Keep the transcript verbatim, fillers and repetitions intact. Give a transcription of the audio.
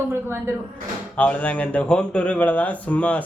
உங்களுக்கு வந்துடும். அவ்வளோதாங்க, இந்த ஹோம் டூர் இவ்வளோதான். சும்மா.